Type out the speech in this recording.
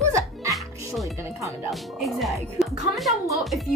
Who's actually gonna comment down below? Exactly. Comment down below if you